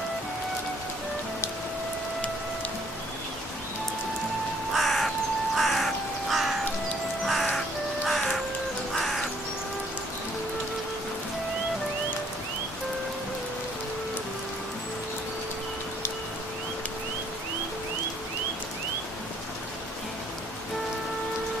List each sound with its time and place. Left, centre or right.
4.7 s crow: centre
7.2 s music: centre
8.1 s crow: centre